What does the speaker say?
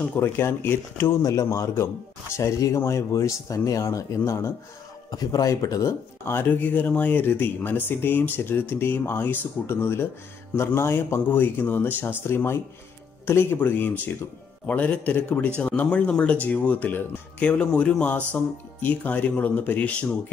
കുറയ്ക്കാൻ ഏറ്റവും നല്ല മാർഗം ശാരീരികമായ വീഴ്ച തന്നെയാണ് എന്നാണ് അഭിപ്രായപ്പെട്ടത്. ആരോഗ്യകരമായ രതി മനസ്സിൻ്റെയും ശരീരത്തിൻ്റെയും ആയുസ് കൂട്ടുന്നതിൽ നിർണായക പങ്കുവഹിക്കുന്നുവെന്ന് ശാസ്ത്രീയമായി തെളിയിക്കപ്പെടുകയും ചെയ്തു. വളരെ തിരക്ക് പിടിച്ച നമ്മൾ നമ്മളുടെ ജീവിതത്തിൽ കേവലം ഒരു മാസം ഈ കാര്യങ്ങളൊന്ന് പരീക്ഷിച്ച് നോക്കി.